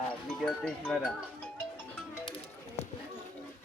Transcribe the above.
ভিডিওতে।